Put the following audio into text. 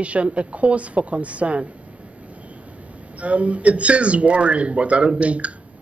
A cause for concern? It is worrying, but I don't think